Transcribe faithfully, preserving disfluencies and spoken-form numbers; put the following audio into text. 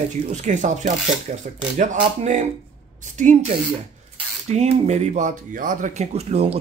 चीज़ उसके हिसाब से आप सेट कर सकते हैं। जब आपने स्टीम चाहिए, स्टीम मेरी बात याद रखें, कुछ लोगों को।